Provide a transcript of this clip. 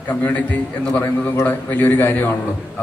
Community എന്ന് പറയുന്നതും കൂടെ വലിയൊരു കാര്യമാണല്ലോ.